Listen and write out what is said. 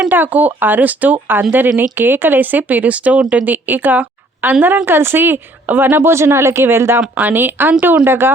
గోరింటాకు అరుస్తూ అందరినీ కేకలేసి పిలుస్తూ ఉంటుంది. ఇక అందరం కలిసి వనభోజనాలకి వెళ్దాం అని అంటూ ఉండగా.